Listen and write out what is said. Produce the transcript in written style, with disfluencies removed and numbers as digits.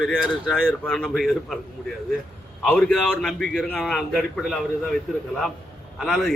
பெரியாரிஸ்டாக இருப்பார்னு நம்ம எதிர்பார்க்க முடியாது. அவருக்கு ஏதாவது ஒரு நம்பிக்கை இருக்கும், ஆனால் அந்த அடிப்படையில் அவர் ஏதாவது வைத்திருக்கலாம். அதனால்.